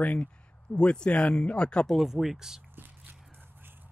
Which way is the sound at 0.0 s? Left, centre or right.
Left.